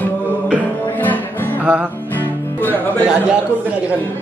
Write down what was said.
ها قاعد ياكل قاعد يغني.